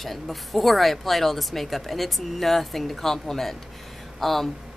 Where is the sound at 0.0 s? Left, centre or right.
Centre.